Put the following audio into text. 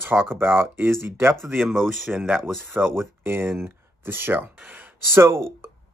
Talk about is the depth of the emotion that was felt within the show. So